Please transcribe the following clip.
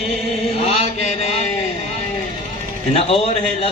کیا کہنے۔ نہ اور ہے۔